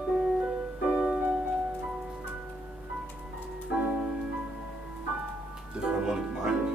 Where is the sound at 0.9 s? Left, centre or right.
Centre.